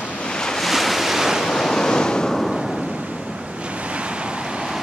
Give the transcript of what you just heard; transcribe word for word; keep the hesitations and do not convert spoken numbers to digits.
(no speech)